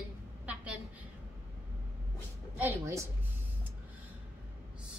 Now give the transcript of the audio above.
Back then. Anyways.